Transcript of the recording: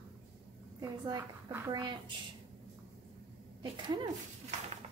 There's like a branch. It kind of